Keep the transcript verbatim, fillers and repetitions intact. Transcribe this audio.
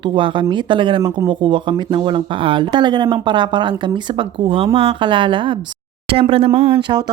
Tuwa kami, talaga namang kumukuha kami ng walang paalam. Talaga namang para-paraan kami sa pagkuha, mga kalalabs. Siyempre naman, shout